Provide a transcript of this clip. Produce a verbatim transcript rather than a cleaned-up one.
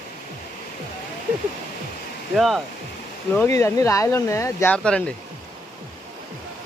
Yeah స్లోగా ఇవన్నీ రాయలు ఉన్నాయి, జాగ్రత్త రండి.